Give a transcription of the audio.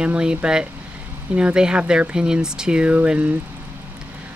Family, but you know, they have their opinions too, and